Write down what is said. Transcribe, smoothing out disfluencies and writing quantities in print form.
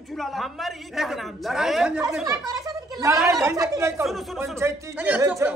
हमर ई कहनाम छै लड़ाई झंझट नहीं करू, लड़ाई झंझट नहीं करू। सुनू सुनू, पंचायती जे होइ छै।